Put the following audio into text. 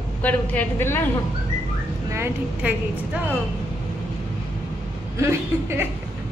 କୁଆଡ଼େ ଉଠେଇ ଆଠିଦେଲି ନା? ନାଇଁ, ଠିକ ଠାକ ହେଇଛି ତ।